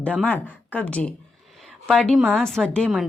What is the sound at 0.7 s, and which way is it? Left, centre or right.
Speech, left.